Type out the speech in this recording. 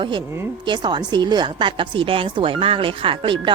เห็นเกสรสีเหลืองตัดกับสีแดงสวยมากเลยค่ะ กลีบด